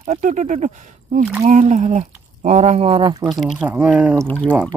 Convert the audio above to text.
Aduh, aduh, aduh. Alah, alah. Marah-marah, bos, sakmene, bos, iwak.